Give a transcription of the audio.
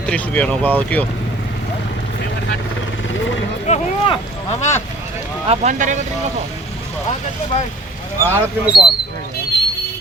30 રૂપિયાનો ભાવ થયો. મામા, આ 15 31 લખો. 38 મૂકો.